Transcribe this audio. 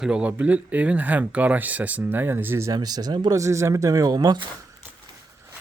Ola bilir. Evin həm qaraj hissəsindən, yəni zirzəmi hissəsindən, bura zirzəmi demək olmaz.